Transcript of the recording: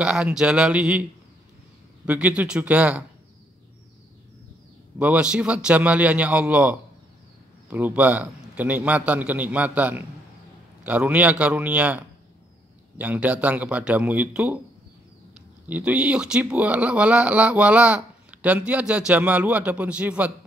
An jalalihi. Begitu juga bahwa sifat jamaliyahnya Allah berupa kenikmatan-kenikmatan, karunia-karunia yang datang kepadamu itu yuhjibu wala dan tiada jamalu, adapun sifat.